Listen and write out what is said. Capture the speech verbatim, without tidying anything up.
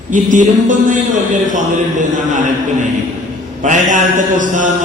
ഈ തിരുമ്പുന്നതിന് വലിയൊരു ഫതിലുണ്ട് എന്നാണ് അലക്കിനെ. പഴയകാലത്തൊക്കെ ഉസ്താദ്.